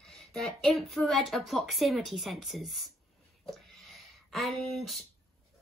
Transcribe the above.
They're infrared proximity sensors. And